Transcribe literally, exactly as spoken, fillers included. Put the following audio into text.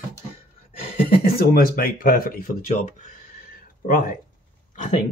It's almost made perfectly for the job. Right, I think.